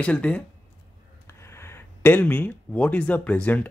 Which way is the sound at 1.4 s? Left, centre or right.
Left.